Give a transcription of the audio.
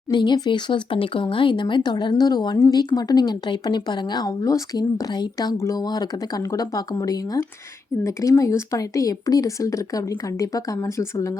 நீங்கள் face wash பண்ணிக்கோங்க. இந்த மாதிரி தொடர்ந்து ஒரு 1 வீக் மட்டும் நீங்கள் ட்ரை பண்ணி பாருங்கள். அவ்வளோ ஸ்கின் பிரைட்டாக க்ளோவாக இருக்கிறத கண் கூட பார்க்க முடியுங்க. இந்த க்ரீமை யூஸ் பண்ணிவிட்டு எப்படி ரிசல்ட் இருக்குது அப்படின்னு கண்டிப்பாக கமெண்ட்ஸில் சொல்லுங்கள்.